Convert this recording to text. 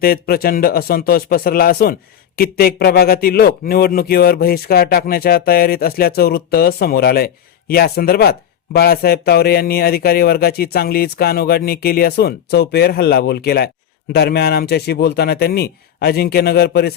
प्रचंड असंतोष पसरला असून कित्येक प्रभागातील लोक निवडणुकीवर बहिष्कार टाकण्याच्या तयारीत असल्याचं वृत्त समोर आलंय. या संदर्भात बाळासाहेब तावरे यांनी अधिकारी वर्गाची चांगलीच कानउघाडणी केली असून चौफेर हल्लाबोल केलाय. दरम्यान आमच्याशी बोलताना त्यांनी अजिंक्यनगर परिसर.